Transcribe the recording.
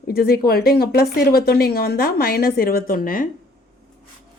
Which is equal to இங்கே plus 21, இங்கே வந்தால் மைனஸ் 21.